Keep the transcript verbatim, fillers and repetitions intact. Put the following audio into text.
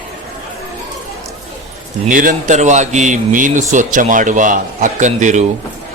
ನಿರಂತರವಾಗಿ ಮೀನು ಸ್ವಚ್ಛ ಮಾಡುವ ಅಕ್ಕಂದಿರು.